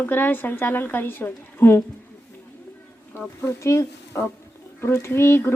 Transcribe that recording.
અનુગ્રહ સંચાલન કરીશું. હું. પૃથ્વી.